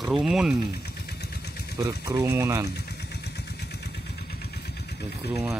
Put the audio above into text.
Kerumun, berkerumunan, berkerumunan.